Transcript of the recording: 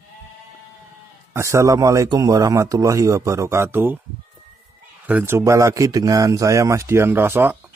Assalamualaikum warahmatullahi wabarakatuh. Berjumpa lagi dengan saya Mas Dian Rosok.